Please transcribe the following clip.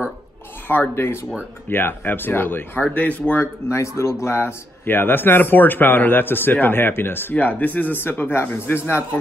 Hard day's work. Yeah, absolutely. Yeah. Hard day's work, nice little glass. Yeah, that's not a porch pounder. That's a sip in happiness. Yeah, this is a sip of happiness. This is not for